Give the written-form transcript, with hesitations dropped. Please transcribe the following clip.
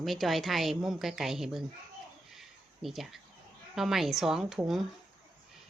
แม่จอยถ่ายมุมไกลๆให้เบิ่ง นี่จ้ะ หน่อไม้สองถุง